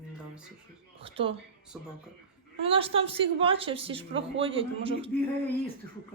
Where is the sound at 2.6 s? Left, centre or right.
Centre.